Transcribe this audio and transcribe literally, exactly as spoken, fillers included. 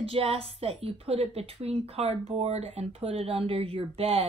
Suggest that you put it between cardboard and put it under your bed.